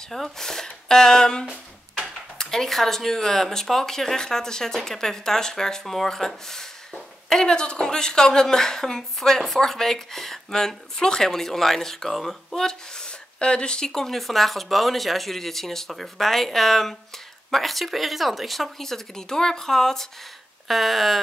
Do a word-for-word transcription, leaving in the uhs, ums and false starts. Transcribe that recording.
Zo. Um, en ik ga dus nu uh, mijn spalkje recht laten zetten. Ik heb even thuis gewerkt vanmorgen. En ik ben tot de conclusie gekomen dat mijn, vorige week mijn vlog helemaal niet online is gekomen. What? Uh, dus die komt nu vandaag als bonus. Ja, als jullie dit zien is het alweer voorbij. Um, maar echt super irritant. Ik snap ook niet dat ik het niet door heb gehad. Uh,